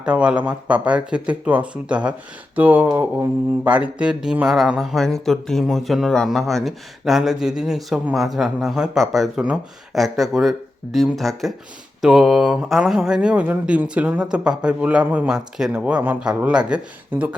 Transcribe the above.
কাঁটাওয়ালা মাছ পাপায়ের খেতে একটু অসুবিধা হয়। তো বাড়িতে ডিম আর আনা হয়নি, তো ডিম ওই জন্য রান্না হয়নি। নাহলে যেদিন এইসব মাছ রান্না হয় পাপায়ের জন্য একটা করে ডিম থাকে। তো আনা হয়নি, ওই জন্য ডিম ছিল না। তো পাপাই বললো আমি ওই মাছ খেয়ে নেবো, আমার ভালো লাগে কিন্তু।